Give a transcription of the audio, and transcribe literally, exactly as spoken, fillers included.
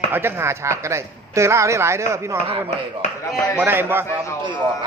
เอาจักหาฉากก็ได้เตยล่าได้หลายเด้อพี่น้องครับ บ่ได้หรอก บ่ได้บ่ มันตุ้ยออก